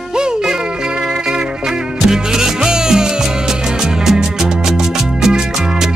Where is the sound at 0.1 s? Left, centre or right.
Centre.